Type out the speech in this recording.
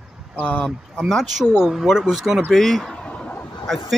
I'm not sure what it was going to be. I think.